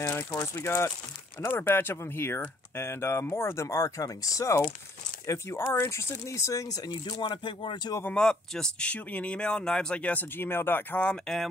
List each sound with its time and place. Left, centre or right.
0.3 s speech: left
1.5 s speech: left
5.2 s speech: left
8.1 s speech: centre
10.3 s speech: left
11.1 s speech: centre